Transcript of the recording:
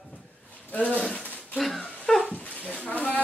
Jeg kommer.